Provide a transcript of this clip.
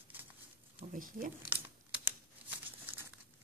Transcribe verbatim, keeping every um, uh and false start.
Over here.